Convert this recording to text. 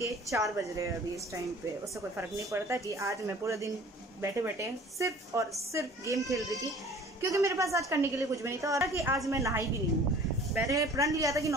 के 4 बज रहे हैं अभी इस टाइम पे, उससे कोई फ़र्क नहीं पड़ता कि आज मैं पूरा दिन बैठे बैठे सिर्फ और सिर्फ गेम खेल रही थी, क्योंकि मेरे पास आज करने के लिए कुछ भी नहीं था। और कि आज मैं नहाई भी नहीं हूँ। मैंने प्रण लिया था कि।